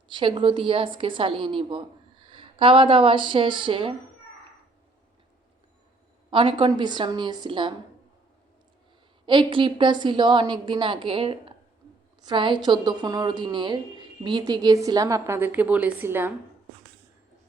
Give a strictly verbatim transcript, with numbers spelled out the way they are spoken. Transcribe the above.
সেগুলো দিয়ে আজকে চালিয়ে নিব। খাওয়া দাওয়া শেষে অনেকক্ষণ বিশ্রাম নিয়েছিলাম। এই ক্লিপটা ছিল অনেক দিন আগের, প্রায় চোদ্দো পনেরো দিনের। বিয়েতে গিয়েছিলাম, আপনাদেরকে বলেছিলাম।